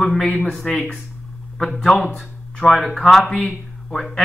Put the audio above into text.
Have made mistakes, but don't try to copy or